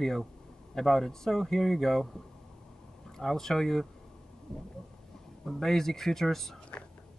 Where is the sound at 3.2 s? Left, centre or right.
Centre.